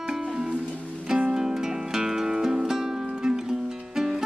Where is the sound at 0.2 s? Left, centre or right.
Centre.